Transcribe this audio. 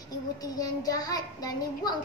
Ibu tiri yang jahat dan dibuang.